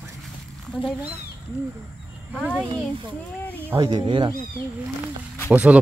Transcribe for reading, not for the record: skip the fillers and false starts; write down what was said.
¿Dónde hay, verdad? Ay, ¿en serio? Ay, de veras. O solo.